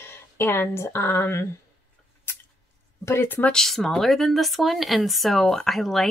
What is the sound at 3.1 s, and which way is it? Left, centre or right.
Speech, left.